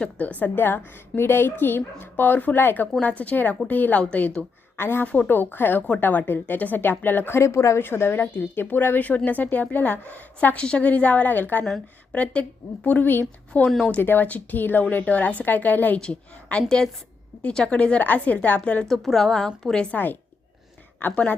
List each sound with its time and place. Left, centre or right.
0.0 s speech: left
4.8 s speech: left
5.0 s speech: left
7.8 s speech: left
13.7 s a woman's voice: centre
13.9 s speech: left
16.0 s a woman's voice: centre
18.9 s a woman's voice: centre
21.0 s speech: left